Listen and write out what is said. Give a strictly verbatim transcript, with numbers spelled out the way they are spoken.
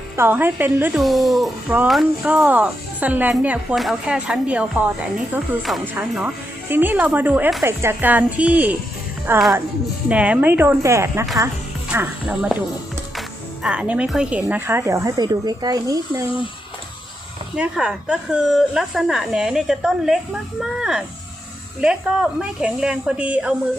ต่อให้เป็นฤดูร้อนก็สแลนเนี่ยควรเอาแค่ชั้นเดียวพอ แต่อันนี้ก็คือ สอง ชั้นเนาะทีนี้เรามาดูเอฟเฟกต์จากการที่ แหนไม่โดนแดดนะคะอ่ะเรามาดู อ่ะอันนี้ไม่ค่อยเห็นนะคะ เดี๋ยวให้ไปดูใกล้ๆนิดนึง เนี่ยค่ะ ก็คือลักษณะแหนเนี่ยจะต้นเล็กมากๆ เล็กก็ไม่แข็งแรงพอดีเอามือ